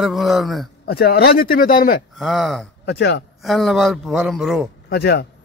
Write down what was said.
मैदान में। अच्छा, राजनीति मैदान में। हाँ। अच्छा। एलनाबाद फॉर्म भरो। अच्छा।